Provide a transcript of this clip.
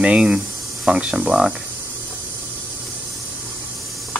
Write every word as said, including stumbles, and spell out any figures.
Main function block.